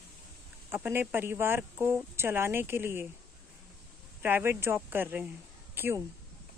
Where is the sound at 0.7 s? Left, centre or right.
Right.